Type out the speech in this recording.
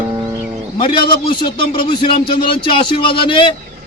मर्यादा पुरुषोत्तम प्रभू श्रीरामचंद्रांच्या आशीर्वादाने.